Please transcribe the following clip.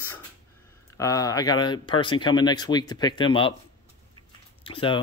I got a person coming next week to pick them up. So.